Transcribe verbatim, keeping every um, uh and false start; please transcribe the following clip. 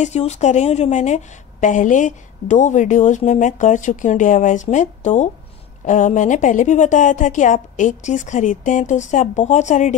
Use कर रही हूँ जो मैंने पहले दो वीडियोस में मैं कर चुकी हूँ D I wise में। तो आ, मैंने पहले भी बताया था कि आप एक चीज़ खरीदते हैं तो उससे आप बहुत सारे।